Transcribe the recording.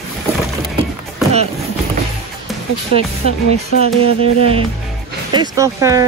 That looks like something we saw the other day. Baseball card.